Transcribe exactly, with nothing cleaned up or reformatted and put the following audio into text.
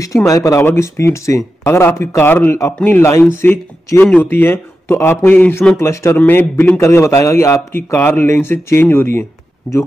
Mile per hour की speed से अगर आपकी कार अपनी लाइन से चेंज होती है तो आपको ये इंस्ट्रूमेंट क्लस्टर में ब्लिंक करके बताएगा कि आपकी कार लेन से चेंज हो रही है, जो।